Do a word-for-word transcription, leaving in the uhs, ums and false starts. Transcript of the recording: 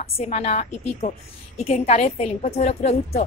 Semana y pico y que encarece el impuesto de los productos.